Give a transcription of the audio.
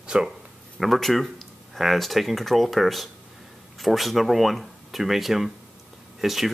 So, number 2 has taken control of Paris, forces number 1 to make him his chief